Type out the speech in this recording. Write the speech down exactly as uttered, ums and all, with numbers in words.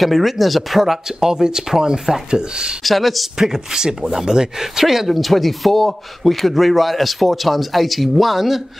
Can be written as a product of its prime factors. So let's pick a simple number there. three hundred twenty-four, we could rewrite as four times eighty-one.